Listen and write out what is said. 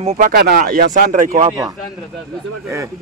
Mpaka na ya Sandra iko hapa.